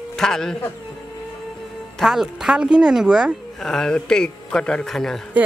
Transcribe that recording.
थाल। थाल, थाल किन नि बुवा? त्यही कटहर खाना। ए।